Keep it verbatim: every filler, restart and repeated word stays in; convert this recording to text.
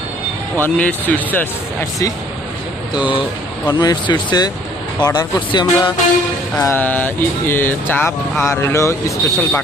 One minute সুইটসে আসছি। তো one minute সুইটসে order করছি আমরা আহ, ই- এ, চাপ আর হলো স্পেশাল।